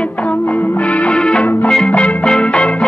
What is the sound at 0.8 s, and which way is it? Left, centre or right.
Music, left.